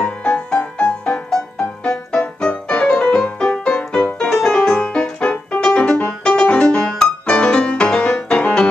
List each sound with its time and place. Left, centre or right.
0.0 s music: left
1.1 s music: centre